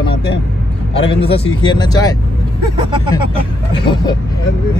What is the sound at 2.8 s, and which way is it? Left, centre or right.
Speech, centre.